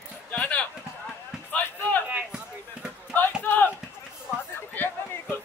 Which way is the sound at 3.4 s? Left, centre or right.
Left.